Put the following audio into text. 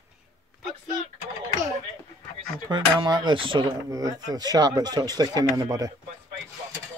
I'll put it down like this so that the sharp bits don't stick in anybody.